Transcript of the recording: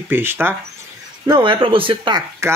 peixe, tá? Não é para você tacar.